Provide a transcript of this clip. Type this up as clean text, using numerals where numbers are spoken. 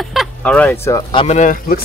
All right, so I'm gonna, looks